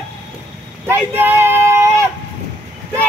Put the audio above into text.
Teine!